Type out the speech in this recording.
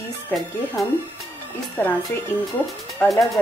Piece करके हम इस तरह से इनको अलग।